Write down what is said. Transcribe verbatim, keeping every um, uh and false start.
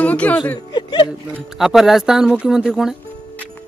मुख्यमंत्री। आप राजस्थान मुख्यमंत्री कौन है?